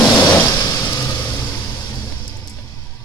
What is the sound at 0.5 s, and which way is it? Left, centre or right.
Vehicle, left.